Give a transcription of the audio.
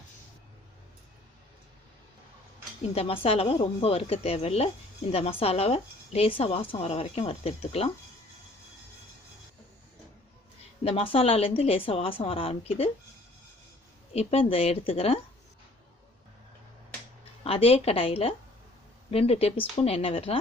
இந்த மசாலாவை ரொம்ப வறுக்க தேவையில்லை. இந்த மசாலாவை லேசாக வாசம் வர வரைக்கும் வறுத்து எடுத்துக்கலாம். இந்த மசாலாலேருந்து லேசாக வாசம் வர ஆரம்பிக்குது. இப்போ இந்த எடுத்துக்கிறேன். அதே கடாயில் 2 டேபிள் ஸ்பூன் எண்ணெய் விடுறேன்.